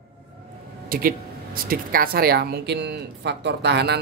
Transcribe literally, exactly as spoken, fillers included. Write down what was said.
Sedikit sedikit kasar ya, mungkin faktor tahanan.